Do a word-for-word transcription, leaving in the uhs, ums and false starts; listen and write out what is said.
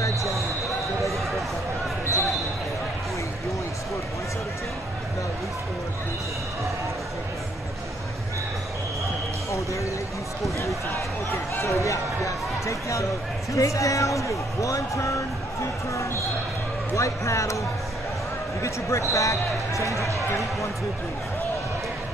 Red Giant. So they get the brick back. Wait, you only scored one set of two? No, we scored three sets of two. We had a takedown, we had two turns. Oh, there, there you scored three turns. Okay, so yeah, yes. Take down, So, take two sets down, of two. One turn, two turns, white paddle. You get your brick back, change it, delete one, two, please.